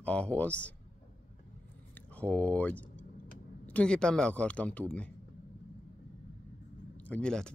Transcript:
Ahhoz, hogy tulajdonképpen meg akartam tudni, hogy mi lett.